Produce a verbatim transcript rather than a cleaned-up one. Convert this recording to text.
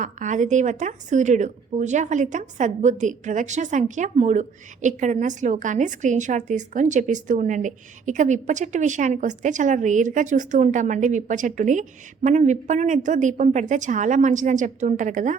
ఆదిదేవత సూర్యుడు. పూజా ఫలితం సద్బుద్ధి. ప్రదక్షిణ సంఖ్య మూడు. ఇక్కడున్న శ్లోకాన్ని స్క్రీన్ షాట్ తీసుకొని జపిస్తూ ఉండండి. ఇక విప్ప చెట్టు విషయానికి వస్తే చాలా రేర్గా చూస్తూ ఉంటామండి విప్ప చెట్టుని. మనం విప్ప నూనెతో దీపం పెడితే చాలా మంచిదని చెప్తూ ఉంటారు కదా.